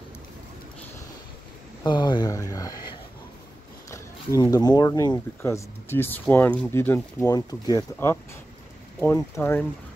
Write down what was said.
Ay, ay, ay. In the morning, because this one didn't want to get up on time.